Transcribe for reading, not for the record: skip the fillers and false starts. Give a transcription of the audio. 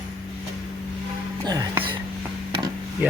Evet.